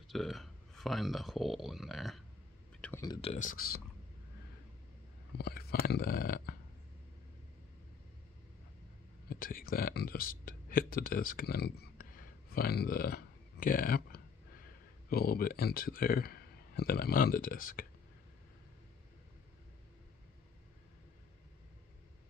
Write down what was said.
To find the hole in there between the discs. When I find that, I take that and just hit the disc and then find the gap, go a little bit into there, and then I'm on the disc.